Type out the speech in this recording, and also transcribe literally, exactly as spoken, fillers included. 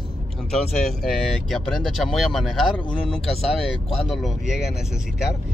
Entonces, eh, que aprenda Chamoy a manejar, uno nunca sabe cuándo lo llegue a necesitar.